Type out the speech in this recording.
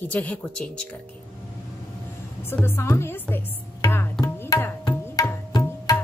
की जगह को चेंज करके। So the sound is this, धा धी धा धी धा धी।